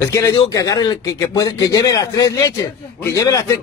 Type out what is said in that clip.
Es que le digo que agarre, que lleve las tres leches, que lleve las tres.